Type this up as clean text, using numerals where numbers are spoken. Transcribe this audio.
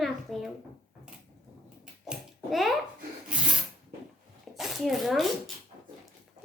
Meraklıyım. Ve açıyorum.